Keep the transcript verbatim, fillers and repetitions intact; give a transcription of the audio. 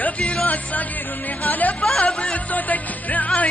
ከፊሉ ኣሳጊሩኒ ሃለፋ ብጾተይ ንዓይ።